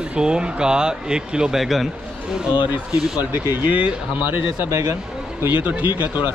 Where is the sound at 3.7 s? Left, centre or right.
Right.